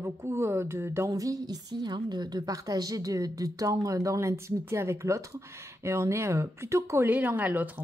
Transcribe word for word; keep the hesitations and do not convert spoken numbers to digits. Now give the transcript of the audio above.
Beaucoup euh, d'envie ici, hein, de, de partager de, de temps dans l'intimité avec l'autre. Et on est euh, plutôt collés l'un à l'autre.